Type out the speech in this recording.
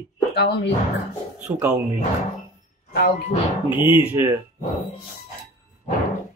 Cow milk. શું કાઉ milk? કાઉ ઘી. ઘી છે.